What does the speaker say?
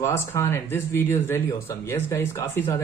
Khan and this video is really awesome. Yes guys, काफी ज्यादा।